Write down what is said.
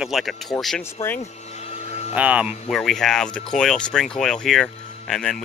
Of like a torsion spring, where we have the coil, spring coil here, and then